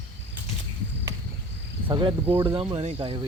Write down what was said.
सगळ्यात गोड जांभळं नाही का हे?